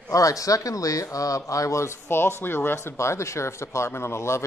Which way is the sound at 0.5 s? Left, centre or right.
Left.